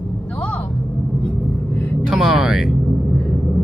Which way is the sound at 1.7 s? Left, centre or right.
Left.